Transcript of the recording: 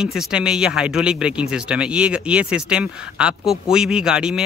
System है, ये hydraulic braking system है। ये सिस्टम आपको कोई भी गाड़ी में।